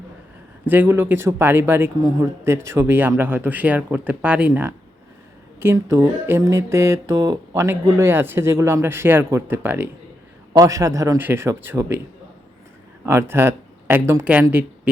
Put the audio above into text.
যেগুলো কিছু পারিবারিক মুহূর্তের ছবি আমরা হয়তো শেয়ার করতে পারি না, কিন্তু এমনিতে তো অনেকগুলোই আছে যেগুলো আমরা শেয়ার করতে পারি। অসাধারণ সেসব ছবি, অর্থাৎ একদম ক্যান্ডিড।